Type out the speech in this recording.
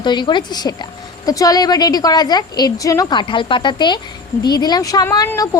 তৈরি করেছি সেটা। তো চলো এবার রেডি করা যাক। এর জন্য কাঁঠাল পাতাতে দিয়ে দিলাম সামান্য।